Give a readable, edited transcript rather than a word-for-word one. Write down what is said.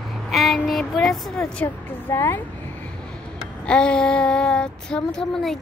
Yani burası da çok güzel. Tamı tamına.